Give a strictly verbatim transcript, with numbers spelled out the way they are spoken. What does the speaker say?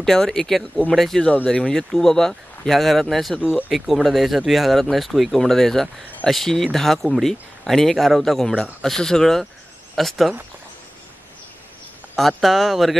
त्यावर एक एका कोंबड्याची जबाबदारी, म्हणजे तू बाबा ह्या घरात नाहीस तर तू एक कोंबडा द्यायचा, तू ह्या घरात नाहीस तू एक कोंबडा द्यायचा, अशी दहा कोंबडी आणि एक आरवता कोंबडा असं सगळं असतं. आता वर्ग.